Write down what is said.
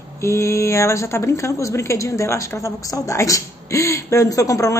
E ela já tá brincando com os brinquedinhos dela, acho que ela tava com saudade. Leandro foi comprar um